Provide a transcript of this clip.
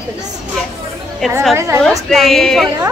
Yes, it's her birthday.